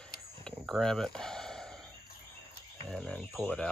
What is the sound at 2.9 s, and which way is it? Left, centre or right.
Speech, centre.